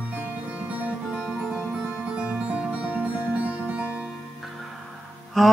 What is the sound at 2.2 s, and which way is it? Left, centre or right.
Music, centre.